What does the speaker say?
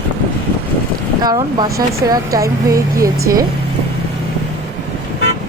কারণ বাসায় ফেরার টাইম হয়ে গিয়েছে।